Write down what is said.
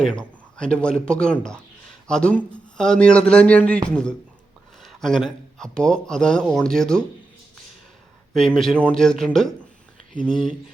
അറിയണം. അതിന്റെ വലുപ്പമൊക്കെ കണ്ട, അതും നീളത്തിൽ തന്നെയാണ് ഇരിക്കുന്നത്. അങ്ങനെ അപ്പോൾ അത് ഓൺ ചെയ്തു, weighing machine on ചെയ്തിട്ടുണ്ട്. ഇനി.